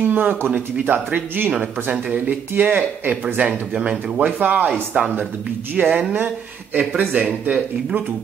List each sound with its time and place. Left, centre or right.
0.1 s speech: right
1.5 s speech: right
3.7 s speech: centre
4.2 s speech: right